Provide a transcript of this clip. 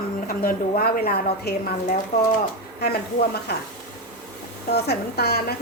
คำนวณดูว่าเวลาเราเทมันแล้วก็ให้มันท่วมอะค่ะ ก็ใส่น้ำตาลนะคะ